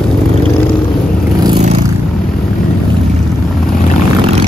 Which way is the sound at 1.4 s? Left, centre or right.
Centre.